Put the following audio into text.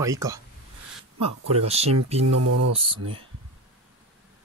まあいいか。まあこれが新品のものっすね。